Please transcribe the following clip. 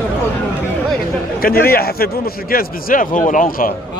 كان يريح في بومة الغاز بزاف هو العنقه.